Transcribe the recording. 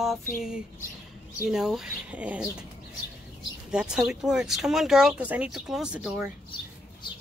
Coffee, and that's how it works. Come on, girl, because I need to close the door.